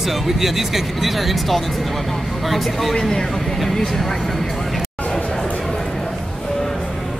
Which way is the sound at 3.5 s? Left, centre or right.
Centre.